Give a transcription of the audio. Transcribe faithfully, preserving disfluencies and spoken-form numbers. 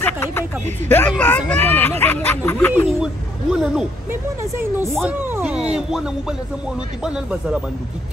Mwana no. Mais mwana aza innocent. Mwana mobali aza mwana te, bana bazala bandoki.